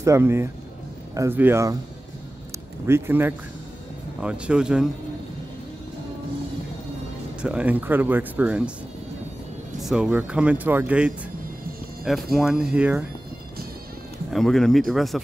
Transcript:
Family, as we reconnect our children to an incredible experience. So we're coming to our gate F1 here, and we're going to meet the rest of